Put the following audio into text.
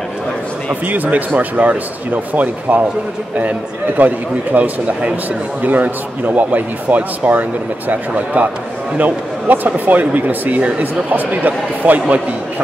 And for you as a mixed martial artist, you know, fighting Cathal, a guy that you grew close in the house and you learned, you know, what way he fights, sparring with him, etc. like that. You know, what type of fight are we going to see here? Is there possibly that the fight might be